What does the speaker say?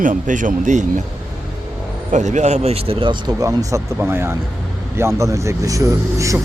Bilmiyorum Peugeot mu değil mi? Böyle bir araba işte, biraz TOGG'u anımsattı bana yani. Yandan özellikle şu.